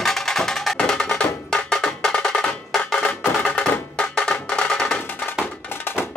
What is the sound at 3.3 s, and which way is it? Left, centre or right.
Music, left.